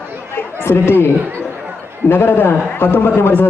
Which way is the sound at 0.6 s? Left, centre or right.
Left.